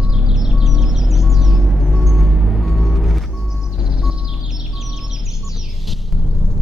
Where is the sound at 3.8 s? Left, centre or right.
Centre.